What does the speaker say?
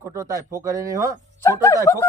ખોટો તાયફો કરે નહીં હો, ખોટો તાયફો.